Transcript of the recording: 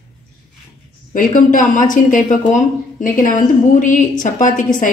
Welcome to அம்மாச்சியின் கைப்பக்குவம். இன்றைக்கி நான் வந்து பூரி சப்பாத்திக்கு.